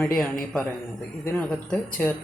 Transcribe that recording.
റെമഡിയാണ് ഈ പറയുന്നത്. ഇതിനകത്ത് ചേർത്ത്.